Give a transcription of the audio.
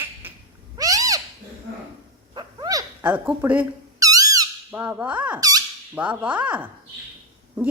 அதை கூப்பிடு. வா வா வா வா. இங்கே.